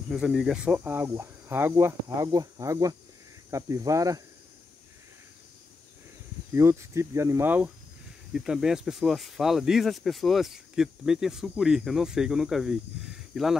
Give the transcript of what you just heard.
Meus amigos, é só água, água, água, água, capivara e outros tipos de animal. E também as pessoas falam, diz as pessoas que também tem sucuri, eu não sei, que eu nunca vi. E lá na